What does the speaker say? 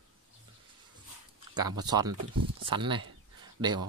Cả một sọt sắn này đều.